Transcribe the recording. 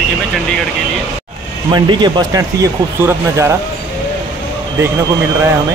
में चंडीगढ़ के लिए। मंडी के बस स्टैंड से ये खूबसूरत नज़ारा देखने को मिल रहा है हमें।